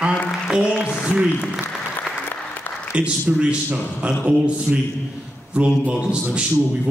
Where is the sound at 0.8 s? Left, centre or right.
Centre.